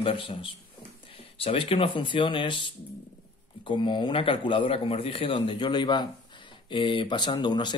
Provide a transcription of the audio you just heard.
Inversas. Sabéis que una función es como una calculadora, como os dije, donde yo le iba pasando unos